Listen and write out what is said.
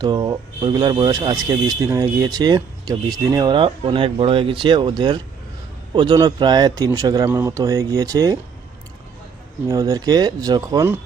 তো ওইগুলার বয়স আজকে 20 দিন হয়ে গিয়েছে। তো 20 দিনে ওরা অনেক বড় হয়ে গেছে, ওদের ওজনও প্রায় 300 গ্রামের মতো হয়ে গিয়েছে। আমি ওদেরকে যখন